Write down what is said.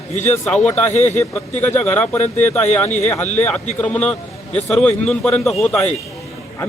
ही जे सावट आहे हे प्रत्येकाच्या घरापर्यंत येत आहे आणि हे हल्ले, अतिक्रमण हे सर्व हिंदूंपर्यंत होत आहे.